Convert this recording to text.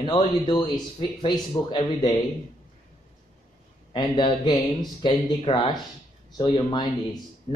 And all you do is Facebook every day and games, Candy Crush, so your mind is